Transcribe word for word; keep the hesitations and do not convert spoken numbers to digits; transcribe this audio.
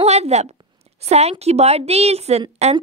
مهذب. Sen kibar değilsin. أنت.